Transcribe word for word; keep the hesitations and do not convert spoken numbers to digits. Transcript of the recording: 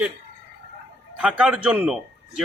ঢাকার জন্য। যে।